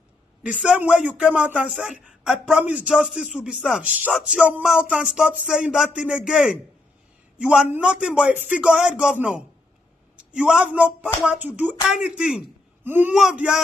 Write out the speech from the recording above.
The same way you came out and said, "I promise justice will be served." Shut your mouth and stop saying that thing again. You are nothing but a figurehead governor. You have no power to do anything. Mumu of the.